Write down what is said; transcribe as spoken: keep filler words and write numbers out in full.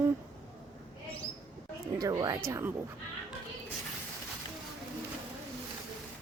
જો આ જાંબુ.